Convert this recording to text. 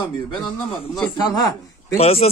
Ben anlamadım. Nasıl? Talha. Parası.